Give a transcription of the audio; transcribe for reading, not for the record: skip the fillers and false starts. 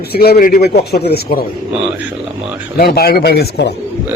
ক্লাবে রেডি ভাই, কক্সবাজার রেস করা ভাই। মাশাআল্লাহ মাশাআল্লাহ। না, বাইরে বাইরে রেস করা।